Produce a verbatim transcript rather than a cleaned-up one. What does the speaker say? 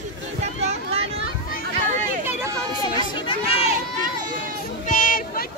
Za to, Lano. A utíkej do konce. Super, pojď.